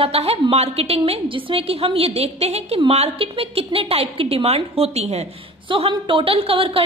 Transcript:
जाता है मार्केटिंग में, जिसमें कि हम ये देखते हैं कि मार्केट में कितने टाइप की डिमांड होती है। सो हम टोटल कवर कर।